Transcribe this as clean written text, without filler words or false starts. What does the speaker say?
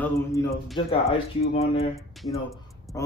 Another one, you know, just got Ice Cube on there, you know.